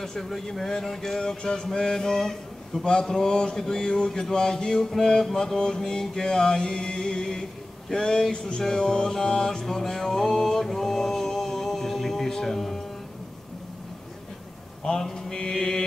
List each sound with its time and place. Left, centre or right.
0.0 s mantra: centre
8.5 s music: left
14.8 s a man's voice: centre
15.4 s mantra: centre